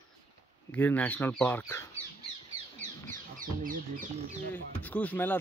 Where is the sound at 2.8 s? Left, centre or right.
Right.